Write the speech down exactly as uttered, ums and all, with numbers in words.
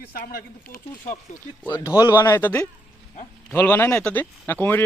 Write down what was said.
চামড়া কিন্তু প্রচুর শক্ত, কিচ্ছু ঢোল বানায় এটা দি, ঢোল বানায় না এটা দি, না কুমির।